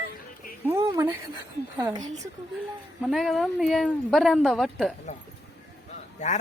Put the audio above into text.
ಹ್ಞೂ, ಮನ್ಯಾಗ ಅದ, ಮನ್ಯಾಗ ಅದ. ಏನ್ ಬರ್ರಿ ಅಂದ ಒಟ್ಟು. ಯಾರ?